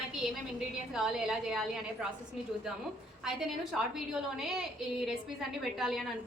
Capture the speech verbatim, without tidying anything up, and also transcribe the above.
మనకి ఏమేమి ఇంగ్రీడియంట్స్ కావాలి, ఎలా చేయాలి అనే ప్రాసెస్ని చూద్దాము. అయితే నేను షార్ట్ వీడియోలోనే ఈ రెసిపీస్ అన్ని పెట్టాలి అని.